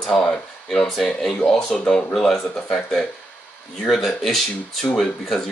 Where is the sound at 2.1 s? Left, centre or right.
Centre.